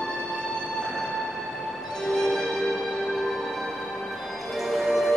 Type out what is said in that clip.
(no speech)